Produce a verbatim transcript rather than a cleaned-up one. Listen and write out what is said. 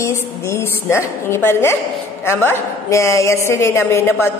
Is தீஸ்னா இங்க பாருங்க, நம்ம எஸ்டர்டே நம்ம என்ன பார்த்தோம்?